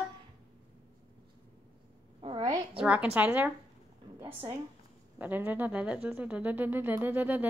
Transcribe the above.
Alright. Is a rock inside of there? I'm guessing.